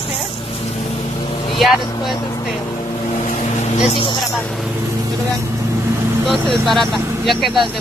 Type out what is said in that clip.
Y ya después les sigo grabando. Pero vean, todo se desbarata, ya queda de.